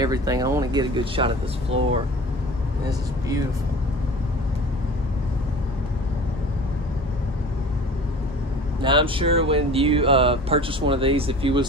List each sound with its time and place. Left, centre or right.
0.0 s speech: centre
2.9 s speech: centre
8.8 s speech: centre